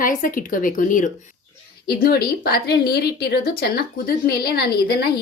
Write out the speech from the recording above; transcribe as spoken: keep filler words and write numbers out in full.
ಕಾಯ್ಸಕ್ಕೆ ಇಟ್ಕೋಬೇಕು ನೀರು. ಇದು ನೋಡಿ, ಪಾತ್ರೆಯಲ್ಲಿ ನೀರಿಟ್ಟಿರೋದು ಚೆನ್ನಾಗಿ ಕುದಿದ ಮೇಲೆ ನಾನು ಇದನ್ನ.